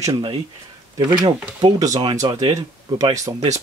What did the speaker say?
Originally, the original ball designs I did were based on this